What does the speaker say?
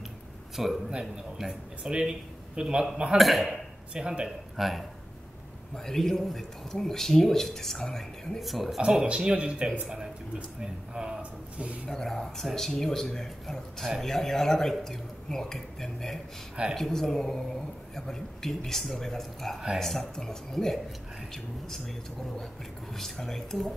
そうですね。ないものが多いですね。それと真反対、正反対の。はい。まあ、エレキロコギレってほとんど針葉樹って使わないんだよね。そうですね。あ、そうそう、針葉樹自体を使わないっていうことですかね。ああ、そう。だからその針葉樹であるその柔らかいっていうのが欠点で、結局そのやっぱりビス止めだとか、スタッドのそのね、結局そういうところをやっぱり工夫していかないと。